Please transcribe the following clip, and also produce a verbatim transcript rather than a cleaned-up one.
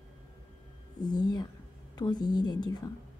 移一下，多移一点地方。